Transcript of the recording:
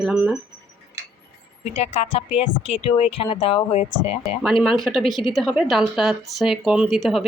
দিলাম না। দুইটা কাঁচা পেঁয়াজ কেটেও এখানে দেওয়া হয়েছে। মানে মাংসটা বেশি দিতে হবে, ডালটা হচ্ছে কম দিতে হবে।